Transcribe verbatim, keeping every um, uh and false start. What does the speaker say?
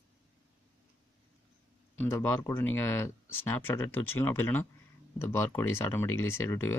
இந்த பார்கோடை நீங்கள் ஸ்னாப்ஷாட் எடுத்து வச்சுக்கலாம். அப்படி இல்லைன்னா இந்த barcode is automatically save to.